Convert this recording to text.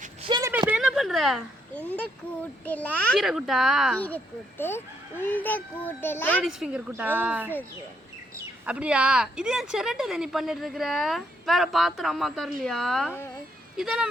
சரி பேபி, என்ன பண்ற? இந்த கூட்டுல கீரை கூட்டா? கீரை கூட்டு. இந்த கூட்டுல லேடிஸ் ஃபிங்கர் கூட்டா? அப்படியா? இது ஏன் சிரட்டையில நீ பண்ணிட்டு இருக்கிற? வேற பாத்திரம் அம்மா தரலையா? இதெல்லாம்.